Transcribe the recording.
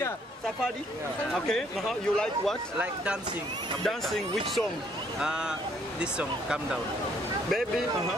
Safari. Okay. You like what? Like dancing. Dancing, which song? This song, Calm Down. Baby.